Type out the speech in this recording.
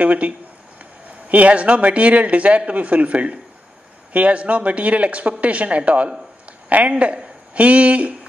Activity. He has no material desire to be fulfilled. He has no material expectation at all. And he